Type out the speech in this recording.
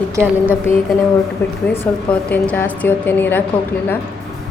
ಅದಕ್ಕೆ ಅಲ್ಲಿಂದ ಬೇಗನೆ ಹೊರಟು ಬಿಟ್ವಿ. ಸ್ವಲ್ಪ ಹೊತ್ತೇನು ಜಾಸ್ತಿ ಹೊತ್ತೇನು ಇರೋಕ್ಕೆ ಹೋಗಲಿಲ್ಲ.